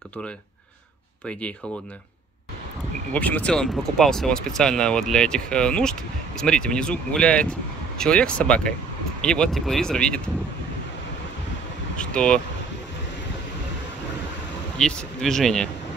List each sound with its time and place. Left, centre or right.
3.1 s speech: centre
12.0 s speech: centre
14.8 s speech: centre